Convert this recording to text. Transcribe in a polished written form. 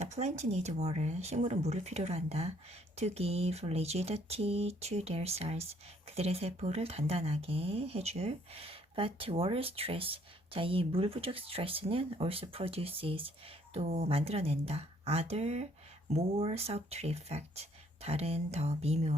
Plant need water. 식물은 물을 필요로 한다. To give rigidity to their cells. 그들의 세포를 단단하게 해줄. But water stress. 자, 이 물 부족 스트레스는 also produces, 또 만들어낸다. Other more subtle effect. 다른 더 미묘한.